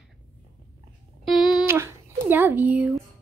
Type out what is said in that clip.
I love you.